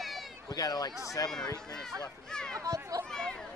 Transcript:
We got like 7 or 8 minutes left in the game.